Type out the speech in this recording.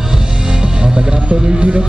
A tak nám to dojíždí do